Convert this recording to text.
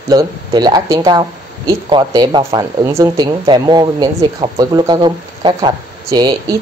Lớn, tỷ lệ ác tính cao, ít có tế bào phản ứng dương tính về mô miễn dịch học với glucagon, các hạt chế ít.